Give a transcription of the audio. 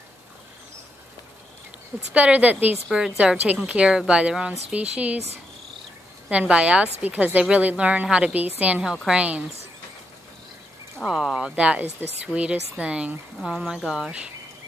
It's better that these birds are taken care of by their own species than by us, because they really learn how to be sandhill cranes. Oh, that is the sweetest thing. Oh my gosh.